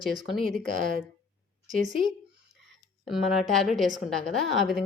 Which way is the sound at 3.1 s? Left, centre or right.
Centre.